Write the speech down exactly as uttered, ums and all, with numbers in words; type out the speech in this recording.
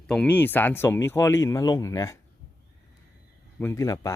ต้องมีสารสมมีคลอรีนมาลงนะ เบิ่งที่ละปลา